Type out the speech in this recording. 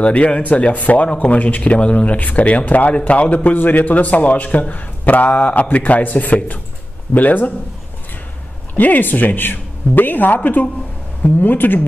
Daria antes ali a forma como a gente queria mais ou menos já que ficaria a entrada e tal, depois usaria toda essa lógica para aplicar esse efeito. Beleza? E é isso, gente. Bem rápido, muito de boa.